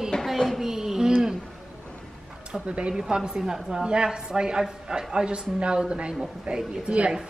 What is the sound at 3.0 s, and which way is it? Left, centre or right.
Speech, centre.